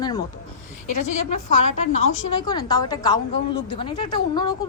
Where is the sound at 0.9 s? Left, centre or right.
Left.